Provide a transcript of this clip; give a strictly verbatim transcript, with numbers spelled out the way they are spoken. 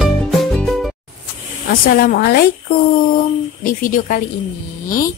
Assalamualaikum. Di video kali ini